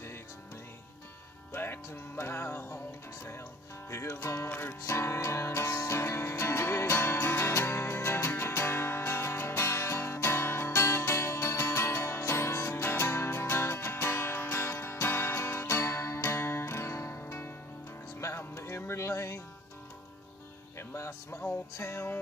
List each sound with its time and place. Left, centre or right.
1.5 s music: left
3.9 s music: left
4.5 s music: left
4.8 s music: left
17.2 s music: left
20.9 s music: left